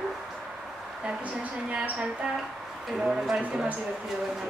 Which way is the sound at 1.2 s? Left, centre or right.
Right.